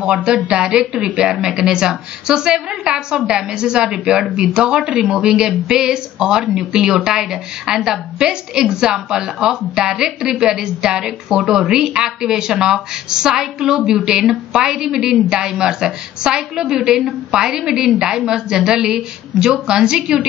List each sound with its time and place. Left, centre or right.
0.0 s a woman's voice: right